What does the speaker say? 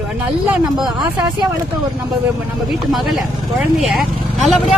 நல்லா நம்ம ஆசை ஆசையா வளர்த்த ஒரு நம்ம வீட்டு மகளை, குழந்தைய நல்லபடியா.